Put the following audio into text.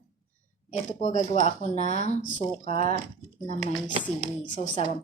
Ito po, gagawa ako ng suka na may sili. Sausawan.